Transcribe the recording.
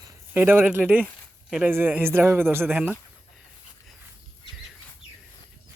এটাও red lady, এটা যে হিজড়া ভাবে ধরছে দেখেন না।